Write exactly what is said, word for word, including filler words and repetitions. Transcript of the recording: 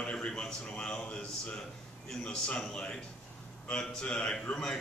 Every once in a while is uh, in the sunlight. But uh, I grew my